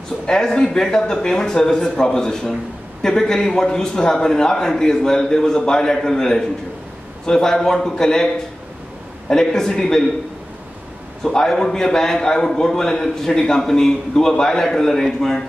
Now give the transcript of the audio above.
So as we build up the payment services proposition, typically what used to happen in our country as well, there was a bilateral relationship. So if I want to collect electricity bill, so I would be a bank, I would go to an electricity company, do a bilateral arrangement.